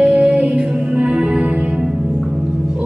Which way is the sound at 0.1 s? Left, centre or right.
Right.